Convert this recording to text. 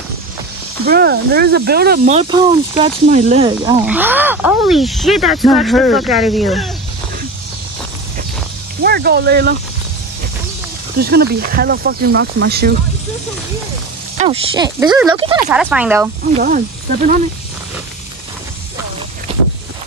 Bruh, there's a build-up mud pile and scratched my leg. Oh. Holy shit, that scratched the fuck out of you. Where go, Layla? There's gonna be hella fucking rocks in my shoe. Oh shit. This is low-key kind of satisfying though. Oh god, stepping on it.